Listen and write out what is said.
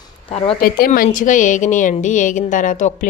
తర్వాత అయితే మంచిగా ఏగినాయండి. ఏగిన తర్వాత ఒక